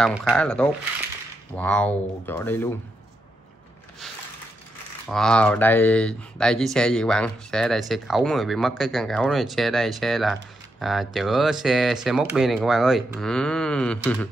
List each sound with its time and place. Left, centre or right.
0.0 s speech: centre
5.0 s speech: centre